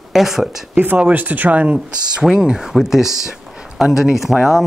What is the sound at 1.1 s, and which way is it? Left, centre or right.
Speech, right.